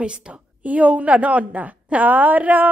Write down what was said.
Questo. Io ho una nonna. Oh,